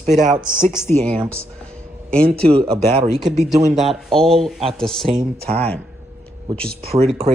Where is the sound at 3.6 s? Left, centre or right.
Right.